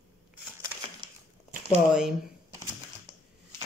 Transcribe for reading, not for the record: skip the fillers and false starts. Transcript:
Poi.